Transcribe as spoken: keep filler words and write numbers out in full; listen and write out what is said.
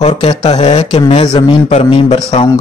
और कहता है कि मैं ज़मीन पर मींह बरसाऊंगा।